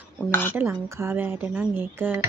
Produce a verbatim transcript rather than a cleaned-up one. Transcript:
වුණාට ලංකාවේ අයට නම් ඒක.